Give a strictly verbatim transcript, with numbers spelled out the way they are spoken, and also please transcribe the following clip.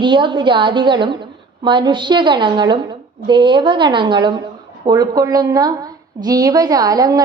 ജാതികളും മനുഷ്യഗണങ്ങളും ദേവഗണങ്ങളും ഉൾക്കൊള്ളുന്ന ജീവജാലങ്ങൾ.